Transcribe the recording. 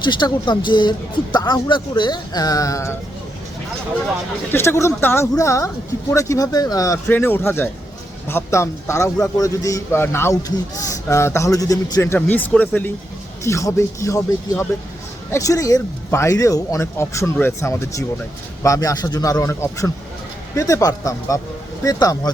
চেষ্টা করতাম যে খুব তাড়াহুড়া করে, চেষ্টা করতাম তাড়াহুড়া কী করে কীভাবে ট্রেনে ওঠা যায়। ভাবতাম তাড়াহুড়া করে যদি না উঠি, তাহলে যদি আমি ট্রেনটা মিস করে ফেলি কি হবে, কি হবে, কি হবে। অ্যাকচুয়ালি এর বাইরেও অনেক অপশন রয়েছে আমাদের জীবনে, বা আমি আসার জন্য আরও অনেক অপশন পেতে পারতাম বা পেতাম।